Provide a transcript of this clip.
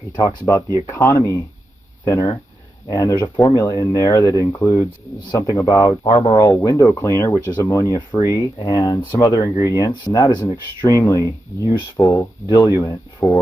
He talks about the economy thinner, and there's a formula in there that includes something about Armorall window cleaner, which is ammonia free, and some other ingredients. And that is an extremely useful diluent for